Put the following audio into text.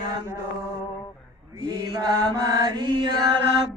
Andò. Viva Maria la